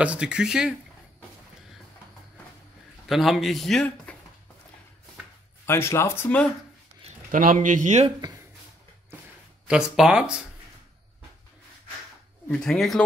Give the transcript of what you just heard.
Das ist die Küche. Dann haben wir hier ein Schlafzimmer. Dann haben wir hier das Bad mit Hängeklo.